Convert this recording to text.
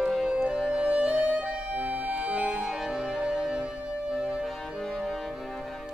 (no speech)